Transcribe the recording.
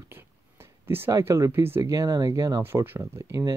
This cycle repeats again and again, unfortunately. In